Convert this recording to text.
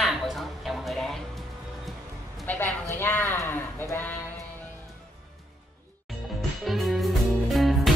Ngồi xuống, chào mọi người đây. Bye bye mọi người nha. Bye bye.